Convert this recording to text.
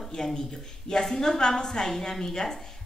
Y anillo. Y así nos vamos a ir, amigas.